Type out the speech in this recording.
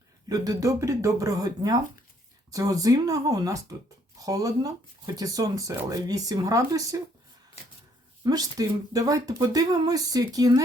Люди добрі, доброго дня. Цього зимного у нас тут холодно, хоч і сонце, але 8 градусів. Між тим, давайте подивимось, які.